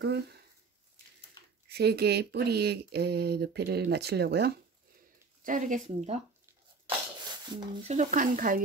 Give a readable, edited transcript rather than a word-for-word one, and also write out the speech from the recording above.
세 개의 뿌리의 높이를 맞추려고요. 자르겠습니다. 수독한 가위.